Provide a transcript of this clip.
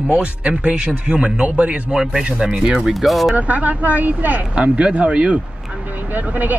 Most impatient human. Nobody is more impatient than me. Here we go. Starbucks, how are you today? I'm good. How are you? I'm doing good. What can I get